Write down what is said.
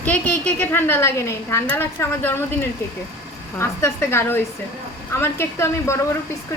Cake, এই কেকে ঠান্ডা লাগে নাই, ঠান্ডা লাগছে আমার জন্মদিনের কেকে। আস্তে আস্তে গাঢ় হয়েছে। আমার কেক তো আমি বড় বড় পিস করে।